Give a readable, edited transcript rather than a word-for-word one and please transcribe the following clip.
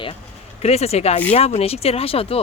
그래서 제가 이 화분에 식재를 하셔도.